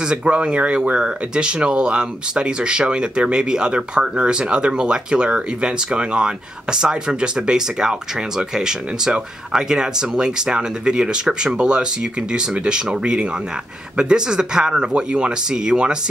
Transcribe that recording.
This is a growing area where additional studies are showing that there may be other partners and other molecular events going on aside from just a basic ALK translocation. And so I can add some links down in the video description below so you can do some additional reading on that. But this is the pattern of what you want to see. You want to see